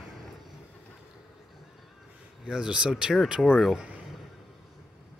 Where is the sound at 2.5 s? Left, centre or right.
Centre.